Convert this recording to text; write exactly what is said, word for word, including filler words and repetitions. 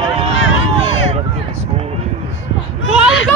I would ever get in school is.